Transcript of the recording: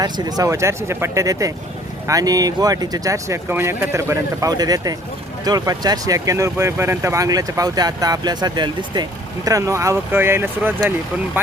400 ते 425च्या पट्ट्या देते आणि गुवाहाटीच्या 451 71पर्यंत पावत्या देते. जवळपास 491 रुपयेपर्यंत बांगलाच्या पावत्या आता आपल्या सध्याला दिसते. मित्रांनो, आवक यायला सुरुवात झाली पण.